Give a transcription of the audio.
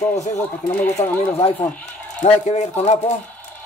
Todos esos, porque no me gustan a mí los iPhone. Nada que ver con Apple.